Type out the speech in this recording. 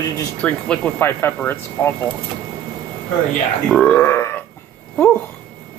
You just drink liquefied pepper. It's awful. Yeah. Whew.